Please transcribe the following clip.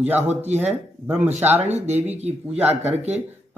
पूजा होती है। ब्रह्मचारिणी देवी की पूजा करके।